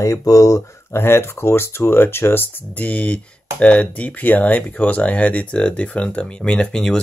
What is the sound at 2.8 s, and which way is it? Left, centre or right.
Speech, left.